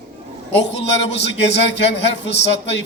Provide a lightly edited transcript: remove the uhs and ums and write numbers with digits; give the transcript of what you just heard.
Okullarımızı gezerken her fırsatta.